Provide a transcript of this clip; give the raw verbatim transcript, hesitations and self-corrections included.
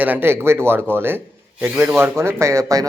అంటే egg white వాడుకోవాలి. Egg white వాడుకొని పై పైన.